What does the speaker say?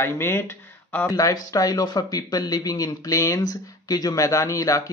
Climate, lifestyle of a people living in plains, के जो मैदानी इलाके।